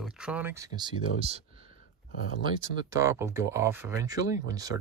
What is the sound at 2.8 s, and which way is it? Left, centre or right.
Speech, centre.